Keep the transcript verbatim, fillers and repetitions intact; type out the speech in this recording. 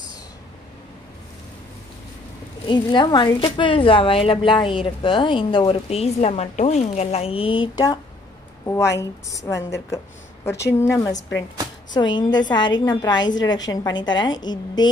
இதில் மல்டிபிள்ஸ் அவைலபிளாக இருக்குது. இந்த ஒரு பீஸில் மட்டும் இங்கே லைட்டாக ஒயிட்ஸ் வந்திருக்கு, ஒரு சின்ன மிஸ்பிரிண்ட். ஸோ இந்த சாரீக்கு நான் ப்ரைஸ் ரிடக்ஷன் பண்ணி தரேன். இதே.